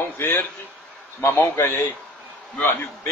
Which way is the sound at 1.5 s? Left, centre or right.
Left.